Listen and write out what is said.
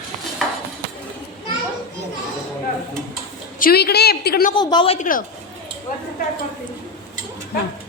चिव, इकडे ये, तिकडे नको, भाऊ आहे तिकडं.